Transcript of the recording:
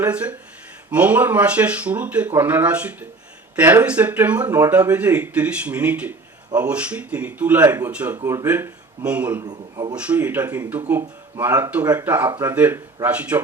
চলেছে। মঙ্গল মাসের শুরুতে কন্যা রাশিতে 13ই সেপ্টেম্বর 9টা বেজে 31 মিনিটে অবশ্যই তিনি তুলায় গোচর করবেন মঙ্গল গ্রহ। অবশ্যই এটা কিন্তু খুব মারাত্মক একটা আপনাদের রাশিচক্র।